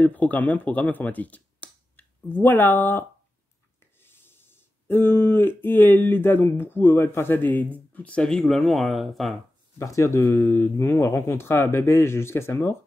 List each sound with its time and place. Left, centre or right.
0.0 s speech: left; by 9.3 s centre
9.8 s speech: left
10.4 s speech: left